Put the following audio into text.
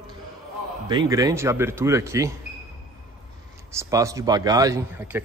Bem grande a abertura aqui. Espaço de bagagem, aqui.